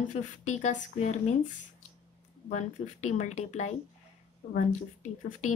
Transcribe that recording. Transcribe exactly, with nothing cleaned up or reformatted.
Fifty का square means one fifty multiply one fifty, fifteen.